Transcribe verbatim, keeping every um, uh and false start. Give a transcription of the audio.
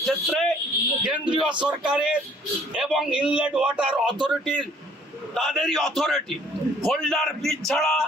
ক্ষেত্রে কেন্দ্রীয় সরকারের এবং ইনল্যান্ড ওয়াটার অথরিটির তাদেরই authority. Holder bridge ছাড়া।